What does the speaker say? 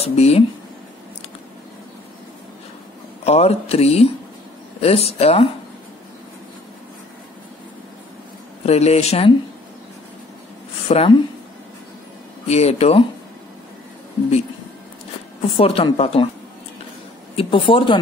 B R3 is a relation from A to B. இப்போ fourth one பார்க்கலாம். இப்போ fourth one.